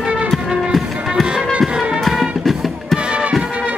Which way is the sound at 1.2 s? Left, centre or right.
Right.